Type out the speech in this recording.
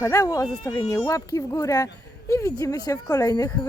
Kanału, o zostawienie łapki w górę i widzimy się w kolejnych.